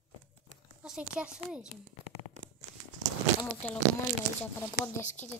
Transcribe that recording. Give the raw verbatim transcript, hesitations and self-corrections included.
Asta e chiar să zicem. Am o telecomandă aici care pot deschide.